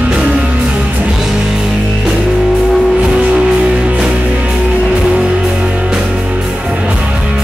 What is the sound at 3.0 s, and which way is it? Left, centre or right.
Music, centre.